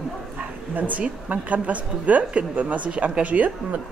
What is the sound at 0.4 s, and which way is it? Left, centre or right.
Speech, right.